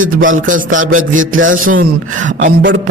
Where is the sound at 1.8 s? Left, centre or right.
Right.